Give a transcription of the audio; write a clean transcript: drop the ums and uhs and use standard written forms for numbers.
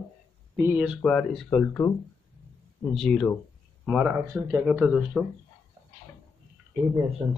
P square equal to 0। हमारा option क्या कहता है दोस्तों, ए में ऑप्शन।